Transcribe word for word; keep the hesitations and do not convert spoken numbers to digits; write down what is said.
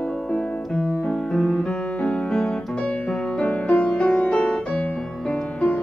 (no speech)